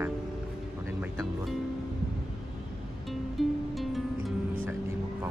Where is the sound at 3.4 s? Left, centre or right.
Centre.